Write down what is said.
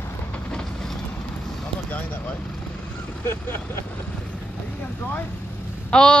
I'm not going that way. Are you going to drive? Oh.